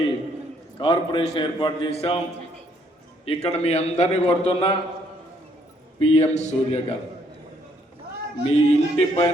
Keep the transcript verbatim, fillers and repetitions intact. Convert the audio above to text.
Corporation ఏర్పాటు చేశాం. ఇక్కడ మీ అందరినీ కోరుతున్నా, పిఎం సూర్యఘర్ మీ ఇంటి పైన.